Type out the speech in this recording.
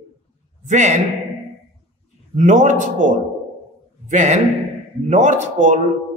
When North Pole.